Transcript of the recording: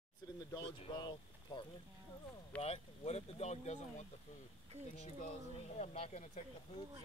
Sit in the dog's ball park, right? What if the dog doesn't want the food? Then she goes, hey, I'm not going to take the food.